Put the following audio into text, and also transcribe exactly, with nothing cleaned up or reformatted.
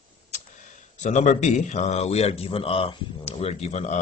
So number B, uh, we are given a we are given a.